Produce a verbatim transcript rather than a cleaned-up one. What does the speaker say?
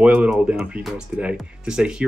Boil it all down for you guys today to say here.